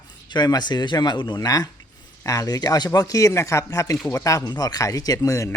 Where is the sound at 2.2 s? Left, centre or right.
Left.